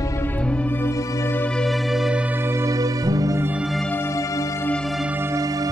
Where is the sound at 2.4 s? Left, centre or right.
Right.